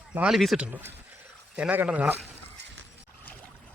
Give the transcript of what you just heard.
4 piece ഇട്ടിട്ടുണ്ട്. എന്നാ കണ്ടെന്ന് കാണാം.